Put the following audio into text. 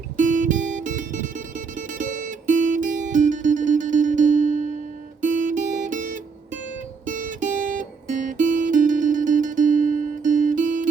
(no speech)